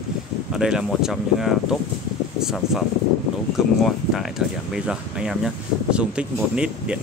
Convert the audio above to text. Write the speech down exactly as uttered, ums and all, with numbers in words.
Ở đây là một trong những top sản phẩm nấu cơm ngon tại thời điểm bây giờ anh em nhé. Dung tích một lít điện.